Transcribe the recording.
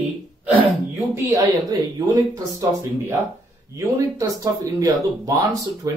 UTI ಅಂದ್ರೆ Unit Trust of India. Unit Trust of India ಅದು bonds.